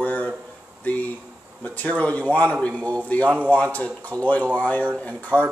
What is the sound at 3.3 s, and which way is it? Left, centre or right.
Speech, right.